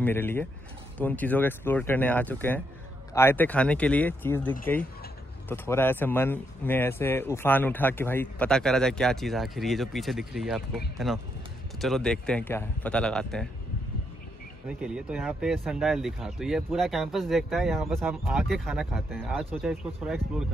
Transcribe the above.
मेरे लिए, तो उन चीज़ों को एक्सप्लोर करने आ चुके हैं। आए थे खाने के लिए, चीज़ दिख गई तो थोड़ा ऐसे मन में ऐसे उफान उठा कि भाई पता करा जाए क्या चीज़ आखिर ये जो पीछे दिख रही है आपको, है ना। तो चलो देखते हैं क्या है, पता लगाते हैं। खाने के लिए तो यहाँ पे सनडायल दिखा, तो ये पूरा कैंपस देखता है, यहाँ बस हम आके खाना खाते हैं। आज सोचा इसको थोड़ा एक्सप्लोर।